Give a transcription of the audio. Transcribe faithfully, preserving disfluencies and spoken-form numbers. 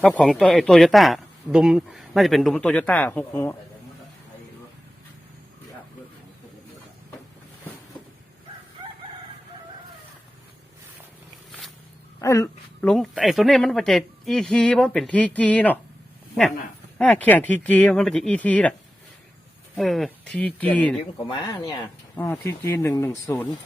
กับของตัวไอโตโยต้าดุมน่าจะเป็นดุมโตโยต้าหกหัว ไอ้ลุงไอ้ตัวนี้มันเป็น อี ที มันเป็น ที จี เนาะ เนี่ยอ่าเคียง ที จี มันเป็น อี ที น่ะ เออ ที จี ยืมก็มาเนี่ย อ๋อ ที จี หนึ่งหนึ่งศูนย์